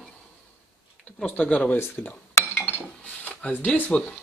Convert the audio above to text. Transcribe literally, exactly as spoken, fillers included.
Это просто агаровая среда. А здесь вот.